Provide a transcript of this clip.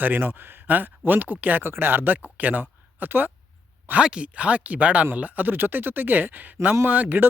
ಸರಿನೋ, ಒಂದು ಕುಕ್ಕೆ ಹಾಕೋ ಕಡೆ ಅರ್ಧ ಕುಕ್ಕೆನೋ ಅಥವಾ ಹಾಕಿ ಹಾಕಿ ಬೇಡ ಅನ್ನಲ್ಲ. ಅದ್ರ ಜೊತೆ ಜೊತೆಗೆ ನಮ್ಮ ಗಿಡದ.